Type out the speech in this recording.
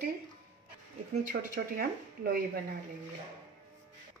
इतनी छोटी छोटी हम लोई बना लेंगे।